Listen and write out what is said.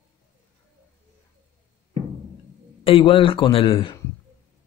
E igual con el